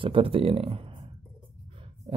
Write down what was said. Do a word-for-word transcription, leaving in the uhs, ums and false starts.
Seperti ini.